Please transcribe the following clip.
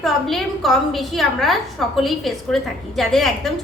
Problem কম বেশি আমরা সকলেই ফেস করে থাকি। যাদের একদম।